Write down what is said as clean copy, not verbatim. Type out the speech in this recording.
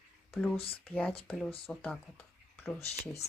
Плюс 5 плюс, отак от, плюс 6.